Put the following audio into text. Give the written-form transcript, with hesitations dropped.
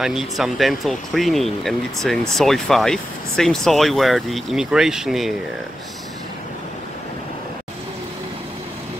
I need some dental cleaning and it's in Soi 5, same Soi where the immigration is.